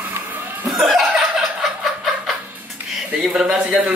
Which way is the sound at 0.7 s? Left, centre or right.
Centre.